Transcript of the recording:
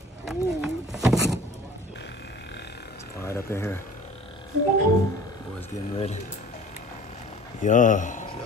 It's quiet up in here. Boys getting ready. Yeah.